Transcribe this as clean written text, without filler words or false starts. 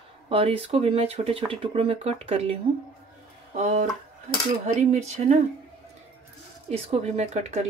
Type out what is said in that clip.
और इसको भी मैं छोटे छोटे टुकड़ों में कट कर ली हूँ। और जो हरी मिर्च है ना, इसको भी मैं कट कर।